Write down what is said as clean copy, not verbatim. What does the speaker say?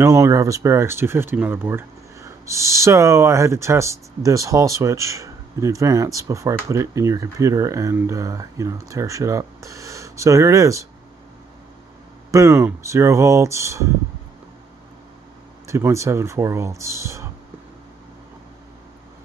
No longer have a spare X250 motherboard. So I had to test this Hall switch in advance before I put it in your computer and, you know, tear shit up. So here it is. Boom, 0 volts, 2.74 volts.